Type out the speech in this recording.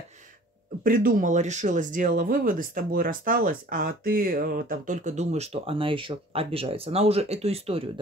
Придумала, решила, сделала выводы, с тобой рассталась, а ты там только думаешь, что она еще обижается. Она уже эту историю.